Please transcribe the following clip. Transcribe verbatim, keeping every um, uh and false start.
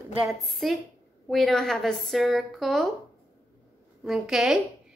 That's it. We don't have a circle. Okay.